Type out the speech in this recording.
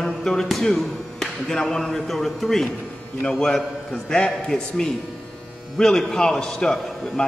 Him to throw the 2, and then I want him to throw the 3. You know what? Because that gets me really polished up with my